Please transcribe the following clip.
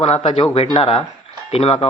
पण आता जेवक भेटणार हा. तिने माका.